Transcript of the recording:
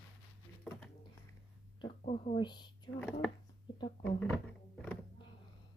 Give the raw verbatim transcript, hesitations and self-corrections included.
Такого ось цього і такого.